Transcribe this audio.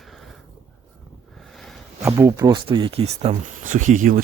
Або просто якісь там сухі гілочки.